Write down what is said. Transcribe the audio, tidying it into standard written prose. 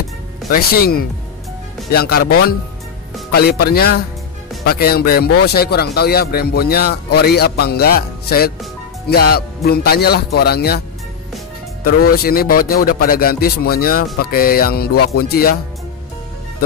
Racing yang karbon, kalipernya pakai yang Brembo. Saya kurang tahu ya Brembonya ori apa enggak, saya belum tanya lah ke orangnya. Terus ini bautnya udah pada ganti semuanya pakai yang dua kunci ya.